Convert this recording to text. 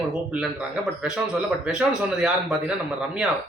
ஒரு hope இல்லைன்றாங்க. But விஷம்னு சொல்ல, but விஷம்னு சொன்னது யாருன்னு பார்த்தீங்கன்னா நம்ம ரம்யா.